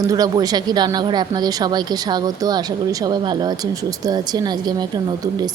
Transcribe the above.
বন্ধুরা, বৈশাখী রান্নাঘরে আপনাদের সবাইকে স্বাগত। আশা করি সবাই ভালো আছেন, সুস্থ আছেন। আজকে আমি একটা নতুন রেসিপি।